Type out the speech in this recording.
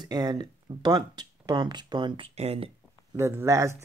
And bunt, bunt, bunt, and the last.